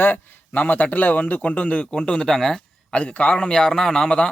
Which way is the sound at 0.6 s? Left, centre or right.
Left.